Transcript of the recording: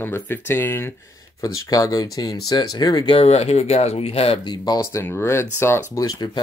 Number 15 for the Chicago team set. So here we go right here, guys. We have the Boston Red Sox blister pack.